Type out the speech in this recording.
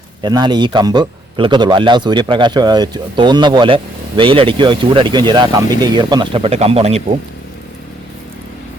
എന്നാലേ ഈ കമ്പ് കിളുക്കത്തുള്ളൂ. അല്ലാതെ സൂര്യപ്രകാശം തോന്നുന്ന പോലെ വെയിലടിക്കുകയോ ചൂടടിക്കുകയോ ചെയ്താൽ ആ കമ്പിന്റെ ഈർപ്പം നഷ്ടപ്പെട്ട് കമ്പ് ഉണങ്ങിപ്പോവും.